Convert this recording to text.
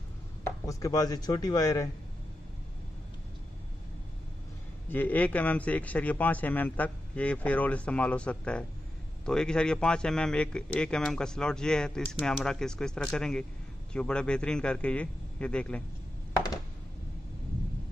उसके बाद ये छोटी वायर है, ये 1 mm से 1.5 mm तक ये फेरोल इस्तेमाल हो सकता है। तो 1.5 mm 1 mm का स्लॉट ये है, तो इसमें हम रख के इसको इस तरह करेंगे कि वो बड़ा बेहतरीन करके ये देख लें।